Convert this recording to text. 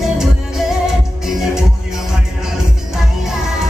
Te mueve y te pone a bailar. Baila.